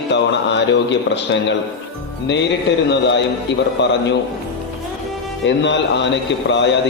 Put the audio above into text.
തവണ ആരോഗ്യ പ്രശ്നങ്ങൾ നേരിട്ടിരുന്നതായും ഇവർ പറഞ്ഞു. എന്നാൽ ആനയ്ക്ക് പ്രായാധിക്യം.